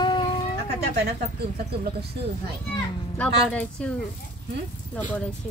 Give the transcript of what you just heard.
ເຂົາເຈົ້າໄປນຳສາວກຶມ ສາວກຶມລາວກໍຊື້ໃຫ້. ລາວບໍ່ໄດ້ຊື້. ຫື? ລາວບໍ່ໄດ້ຊ